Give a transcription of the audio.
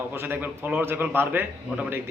অবশ্যই দেখবেন ফলোয়ার যখন বাড়বে অটোমেটিক।